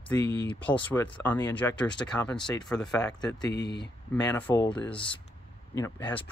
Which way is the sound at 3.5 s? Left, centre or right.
Left.